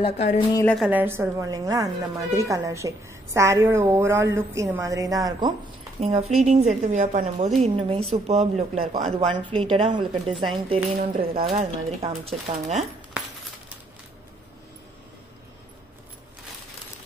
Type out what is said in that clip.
கருநீல colour சொல்லுவோம் இல்லைங்களா, அந்த மாதிரி கலர் ஷேட். சாரியோட ஓவரால் லுக் இந்த மாதிரி தான் இருக்கும். நீங்கள் ஃப்ளீட்டிங்ஸ் எடுத்து வியர் பண்ணும்போது இன்னுமே சூப்பர்ப் லுக்கில் இருக்கும். அது ஒன் ஃப்ளீட்டடாக உங்களுக்கு டிசைன் தெரியணுன்றதுக்காக அது மாதிரி காமிச்சிருக்காங்க.